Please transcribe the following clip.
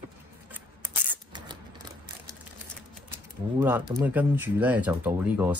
好啦，咁啊跟住咧就到呢個。